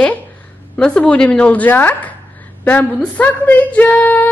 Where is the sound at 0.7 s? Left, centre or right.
Centre.